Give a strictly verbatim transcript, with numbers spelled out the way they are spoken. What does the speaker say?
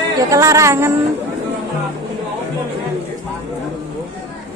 Ya kelarangan.